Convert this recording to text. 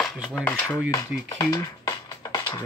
Just wanted to show you the deque.